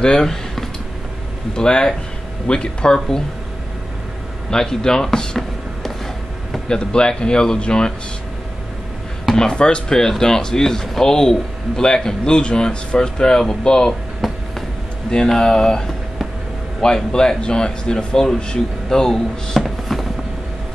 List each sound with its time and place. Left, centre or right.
0.0 s speech: centre
4.5 s speech: centre
6.7 s speech: left
9.4 s speech: centre
14.2 s a sound: centre
15.0 s speech: centre
16.8 s speech: centre
19.6 s music: centre